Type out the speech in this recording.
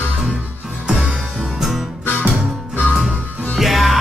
Yeah.